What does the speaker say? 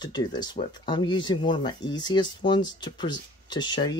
To do this with. I'm using one of my easiest ones to show you.